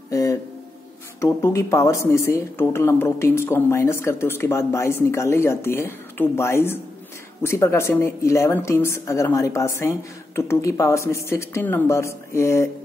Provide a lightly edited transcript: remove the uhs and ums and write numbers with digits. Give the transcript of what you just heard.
तो 2 की पावर्स में से total number of teams को हम माइनस करते हैं, उसके बाद बाइज निकाली जाती है। तो बाइज उसी प्रकार से हमने 11 टीम्स अगर हमारे पास हैं तो 2 की पावर्स में 16 नंबर।